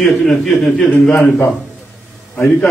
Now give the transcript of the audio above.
Tjetrin e tjetrin e tjetrin në vendin tanë. A jeni.